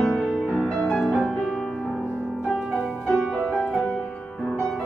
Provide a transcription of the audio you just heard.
(no speech)